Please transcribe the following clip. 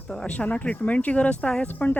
अशांना ट्रीटमेंटची गरज तर आहेच, पण.